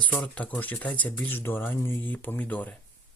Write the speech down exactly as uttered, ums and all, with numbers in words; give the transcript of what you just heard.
Сорт також читається більш до ранньої помідори.